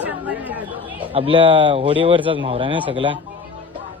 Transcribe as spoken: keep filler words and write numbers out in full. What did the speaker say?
आपल्या होडीवरचाच मावरा ना सगळा.